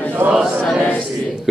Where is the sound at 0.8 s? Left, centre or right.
Left.